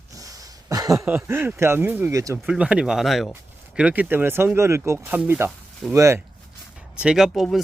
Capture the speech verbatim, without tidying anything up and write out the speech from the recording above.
대한민국에 좀 불만이 많아요. 그렇기 때문에 선거를 꼭 합니다. 왜? 제가 뽑은